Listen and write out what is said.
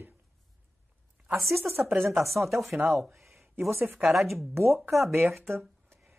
Assista essa apresentação até o final e você ficará de boca aberta.